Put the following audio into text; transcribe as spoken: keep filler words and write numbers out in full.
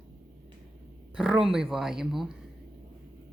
Промиваємо.